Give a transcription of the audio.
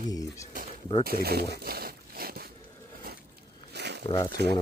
Leaves. Birthday boy. We're out to one of